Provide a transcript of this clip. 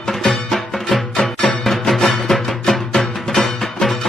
(no speech)